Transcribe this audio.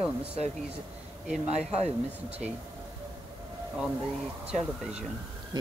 So he's in my home, isn't he? On the television.